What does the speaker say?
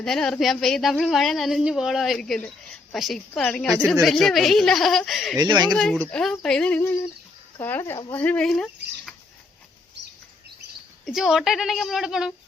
ഞാൻ ഓർത്ത് ഞാൻ പെയ്ത് നമ്മൾ മഴ നനഞ്ഞു പോകണമായിരിക്കുന്നത്. പക്ഷെ ഇപ്പൊ ആണെങ്കിൽ അതിലും വലിയ വെയിലാ. വെയില് ഭയങ്കര ചൂടും. ആ, പൈതൽ കാണാം, അപ്പൊ വെയിലാ. ഇജ്ജ് ഓട്ടോ ഇട്ടുണ്ടെങ്കിൽ നമ്മളോട് പോണം.